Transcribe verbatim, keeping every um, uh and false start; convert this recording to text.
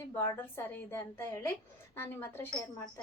Border sari ಇದೆ ಅಂತ ಹೇಳಿ ನಾನು ನಿಮ್ಮ ಹತ್ರ ಶೇರ್ ಮಾಡ್ತಾ.